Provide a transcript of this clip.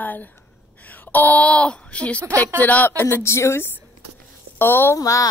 Oh, she just picked it up in the juice. Oh my.